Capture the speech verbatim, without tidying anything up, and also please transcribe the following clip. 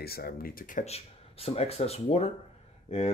I need to catch some excess water. And